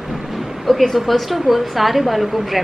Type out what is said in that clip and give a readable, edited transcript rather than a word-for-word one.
Okay, so first of all सारे बालों को ग्रैब।